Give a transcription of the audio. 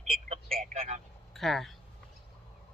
7 กับ 8 เท่านั้น ค่ะ